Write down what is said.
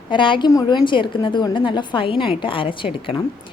റാഗി മുഴുവൻ ചേർക്കുന്നത് കൊണ്ട് നല്ല ഫൈനായിട്ട് അരച്ചെടുക്കണം.